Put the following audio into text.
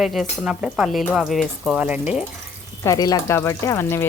Fry చేసుకున్నప్పుడే పల్లీలు అవి వేసుకోవాలండి, కర్రీలాగా కాబట్టి అవన్నీ.